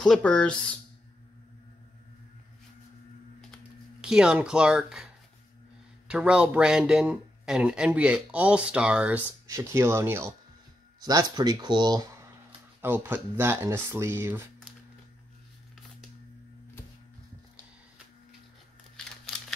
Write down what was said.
Clippers, Keon Clark, Terrell Brandon, and an NBA All-Stars, Shaquille O'Neal. So that's pretty cool. I will put that in a sleeve.